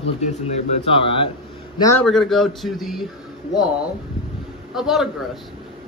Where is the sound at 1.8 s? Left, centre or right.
Centre.